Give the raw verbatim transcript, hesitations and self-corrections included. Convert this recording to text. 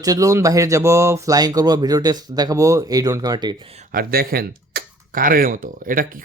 চলুন বাইরে যাব, ফ্লাইং করবো, ভিডিও টেস্ট দেখাবো এই ড্রোন ক্যামেরাটির। আর দেখেন কারের মতো এটা কি।